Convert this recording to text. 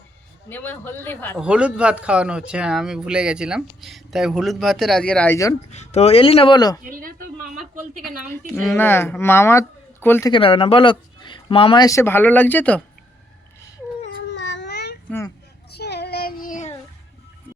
নেমে হলদি ভাত। হলুদ ভাত খাওয়ানো হচ্ছে, হ্যাঁ আমি ভুলে গেছিলাম, তাই হলুদ ভাতের আজকের আয়োজন। তো এলিনা বলো। এলিনা তো মামার কোল থেকে নামতে না, মামা কোল থেকে নামে না। বলো, মামা এসে ভালো লাগছে তো? হুম।